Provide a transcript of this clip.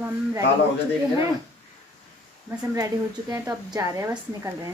हम रेडी हो चुके हैं, बस हम रेडी हो चुके हैं, तो अब जा रहे हैं, बस निकल रहे हैं।